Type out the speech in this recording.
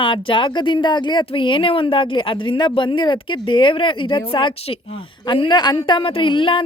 ಆ ಜಾಗದಿಂದ ಆಗಲಿ ಅಥವಾ ಏನೇ ಒಂದಾಗಲಿ ಅದರಿಂದ ಬಂದಿರೋದಕ್ಕೆ ದೇವ್ರ ಇರೋದು ಸಾಕ್ಷಿ ಅಂತ ಮಾತ್ರ ಇಲ್ಲ.